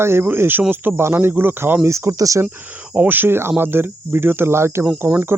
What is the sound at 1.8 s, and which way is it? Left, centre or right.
Speech, right.